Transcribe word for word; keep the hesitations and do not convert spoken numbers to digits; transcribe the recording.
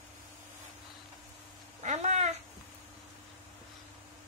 Mama.